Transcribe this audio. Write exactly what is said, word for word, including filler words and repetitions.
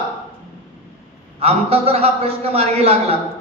आमचा जर हा प्रश्न मार्गी लागला.